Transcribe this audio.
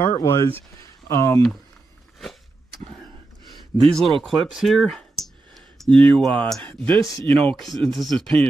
Part was these little clips here. You this, you know, since this is painted.